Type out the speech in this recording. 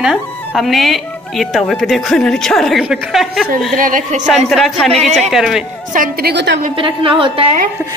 ना हमने ये तवे पे देखो इन्होंने क्या रख रखा है, संतरा रख रखा है। संतरा खाने के चक्कर में। संतरे को तवे पे रखना होता है।